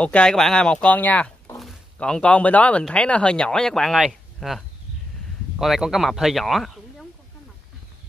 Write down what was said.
Ok các bạn ơi, một con nha. Còn con bên đó mình thấy nó hơi nhỏ nha các bạn ơi. Con này con cá mập hơi nhỏ. Cũng giống con cá mập.